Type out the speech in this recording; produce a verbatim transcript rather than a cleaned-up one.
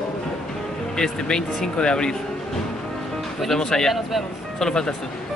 Este veinticinco de abril. Nos vemos allá. Ya nos vemos. Solo faltas tú.